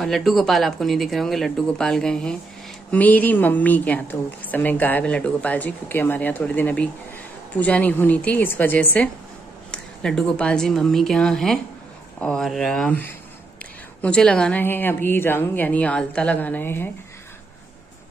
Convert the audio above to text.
और लड्डू गोपाल आपको नहीं दिख रहे होंगे, लड्डू गोपाल गए हैं मेरी मम्मी के यहाँ, तो इस समय गायब है लड्डू गोपाल जी, क्योंकि हमारे यहाँ थोड़े दिन अभी पूजा नहीं होनी थी, इस वजह से लड्डू गोपाल जी मम्मी के यहाँ हैं। और मुझे लगाना है अभी रंग, यानी आलता लगाना है।